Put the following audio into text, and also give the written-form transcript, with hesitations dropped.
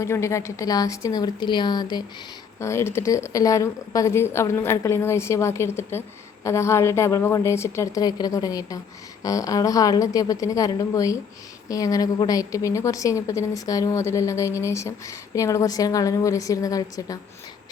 ചൂണ്ടിക്കാട്ടിയിട്ട് last നിവൃത്തിയില്ലാതെ എടുത്തിട്ട് എല്ലാവരും പകുതി അവിടെ നിന്ന് അടുക്കളയിൽ നിന്ന് കഴിച്ച് ബാക്കി എടുത്തിട്ട് അത് ഹാളിൽ ടേബിളുമ്മേൽ കൊണ്ടുപോയി വെച്ചിട്ട് അടുത്ത് കഴിക്കൽ തുടങ്ങിയിട്ടാണ്. അവിടെ ഹാളിലെത്തിയപ്പോഴത്തേന് കറണ്ടും പോയി. അങ്ങനെയൊക്കെ കൂടെ ആയിട്ട് പിന്നെ കുറച്ച് കഴിഞ്ഞപ്പോഴത്തേന് നിസ്കാരവും ഓതലെല്ലാം കഴിഞ്ഞതിന് ശേഷം പിന്നെ ഞങ്ങൾ കുറച്ച് നേരം കള്ളനും പോലീസും ഇരുന്ന് കളിച്ചിട്ടാണ്.